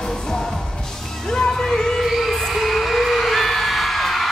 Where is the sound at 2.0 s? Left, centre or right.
Centre.